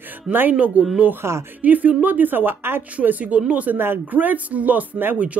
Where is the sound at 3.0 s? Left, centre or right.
Right.